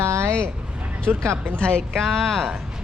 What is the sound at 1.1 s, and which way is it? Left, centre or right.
Speech, right.